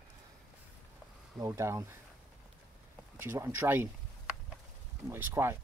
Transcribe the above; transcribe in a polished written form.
Low down, which is what I'm trying. Well, it's quite